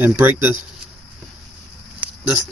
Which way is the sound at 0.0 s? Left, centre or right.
Right.